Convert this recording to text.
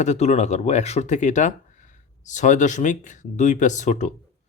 সাথে তুলনা করব, 100-র থেকে এটা 6.25 ছোট।